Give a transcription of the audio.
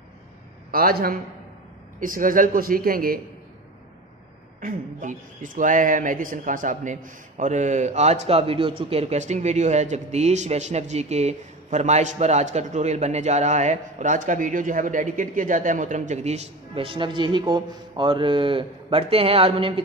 आज हम इस गज़ल को सीखेंगे जिसको आया है मेहदी हसन खान साहब ने। और आज का वीडियो चूँकि रिक्वेस्टिंग वीडियो है, जगदीश वैष्णव जी के फरमाइश पर आज का ट्यूटोरियल बनने जा रहा है। और आज का वीडियो जो है वो डेडिकेट किया जाता है मोहतरम जगदीश वैष्णव जी ही को। और बढ़ते हैं हारमोनियम की।